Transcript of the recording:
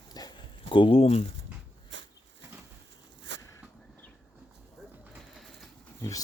Колумн. І